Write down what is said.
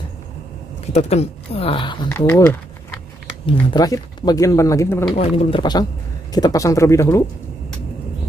Kita tekan. Wah, mantul. Nah, terakhir bagian ban lagi teman-teman. Wah, ini belum terpasang. Kita pasang terlebih dahulu.